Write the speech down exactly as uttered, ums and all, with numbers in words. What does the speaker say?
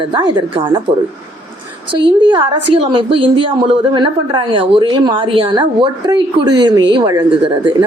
தான் இதற்கான பொருள். ஸோ இந்திய அரசியல் அமைப்பு இந்தியா முழுவதும் என்ன பண்றாங்க? ஒரே மாதிரியான ஒற்றை குடியுரிமையை வழங்குகிறது. என்ன?